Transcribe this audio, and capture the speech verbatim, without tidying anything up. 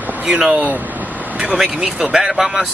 You know, people making me feel bad about myself.